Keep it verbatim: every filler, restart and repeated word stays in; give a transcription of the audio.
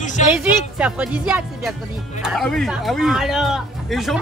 Les huîtres, c'est aphrodisiaque, c'est bien connu. Ah oui, ah oui. Alors. Et Jean.